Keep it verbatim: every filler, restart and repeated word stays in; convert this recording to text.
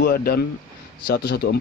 dan seratus empat belas.